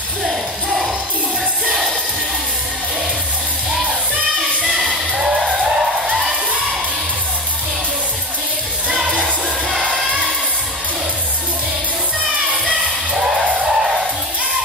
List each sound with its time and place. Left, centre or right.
0.2 s music: centre
4.6 s music: centre
9.7 s music: right
13.1 s music: centre